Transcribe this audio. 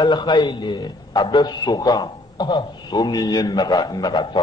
Al-khayli. A bɛ so kan, so min ye nagata.